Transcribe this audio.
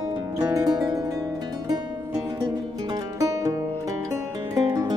(no speech)